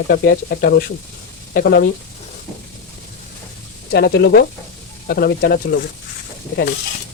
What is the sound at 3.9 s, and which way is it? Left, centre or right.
Speech, left.